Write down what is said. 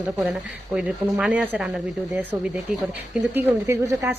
করে না, কই কোনো মানে আছে রান্নার ভিডিও দেয়, ছবি দেয়, কী করে? কিন্তু কী করবো, ফেসবুকের কাজ।